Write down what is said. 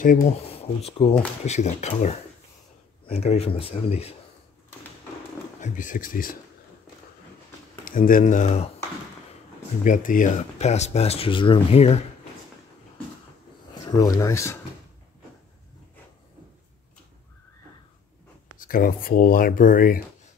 Table, old school, especially that color. Man, got to be from the 70s, maybe 60s. And then we've got the Pastmaster's room here. Really nice. It's got a full library.